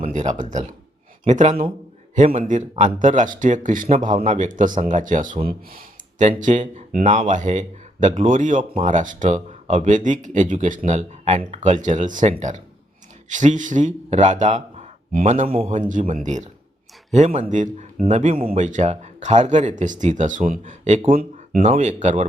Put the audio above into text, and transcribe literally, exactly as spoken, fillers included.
मंदिराबद्दल. मित्रांनो, हे मंदिर आंतरराष्ट्रीय कृष्ण भावना व्यक्त संघाचे असून त्यांचे नाव आहे The Glory of Maharashtra, a Vedic Educational and Cultural Centre. Shri Shri Radha Manmohanji मंदिर. हे मंदिर नवी मुंबईच्या खारघर येथे स्थित असून एकूण नऊ एकरवर.